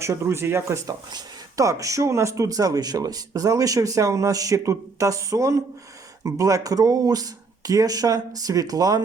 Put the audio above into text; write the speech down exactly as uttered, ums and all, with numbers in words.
Що, друзі, якось так. Так, що у нас тут залишилось? Залишився у нас ще тут Тасон, Black Rose, Кеша, Світлана.